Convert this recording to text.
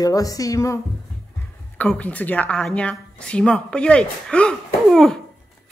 Bylo, Símo. Koukni, co dělá Áňa. Símo, podívej.